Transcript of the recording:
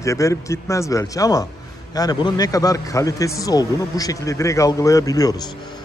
Geberip gitmez belki ama yani bunun ne kadar kalitesiz olduğunu bu şekilde direkt algılayabiliyoruz.